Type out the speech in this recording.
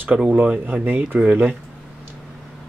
It's got all I need really.